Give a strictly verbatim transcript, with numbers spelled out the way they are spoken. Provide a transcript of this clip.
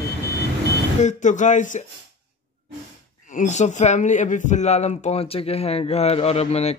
तो guys so family अभी फ़िलहाल हम पहुंच चुके हैं घर और अब मैंने।